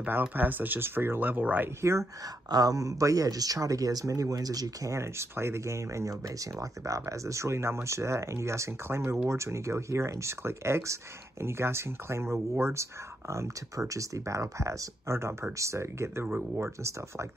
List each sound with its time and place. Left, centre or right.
0.0 s speech: right
1.8 s speech: right
2.5 s speech: right
4.9 s speech: right